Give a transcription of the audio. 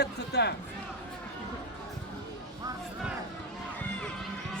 Там.